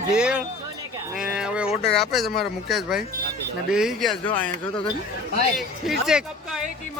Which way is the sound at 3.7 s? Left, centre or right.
Centre.